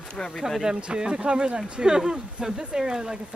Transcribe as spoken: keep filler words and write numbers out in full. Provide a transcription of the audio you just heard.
Cover them too. To cover them too. So this area, like I said,